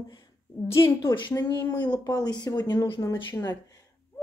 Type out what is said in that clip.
День точно не мыла полы, сегодня нужно начинать.